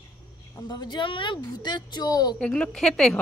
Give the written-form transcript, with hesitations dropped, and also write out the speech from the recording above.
আমি ভাবছিলাম মানে ভূতের চোখ। এগুলো খেতে হয়।